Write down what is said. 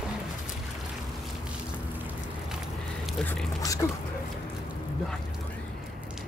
En usko. Näin.